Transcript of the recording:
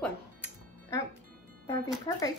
One. Oh, that would be perfect.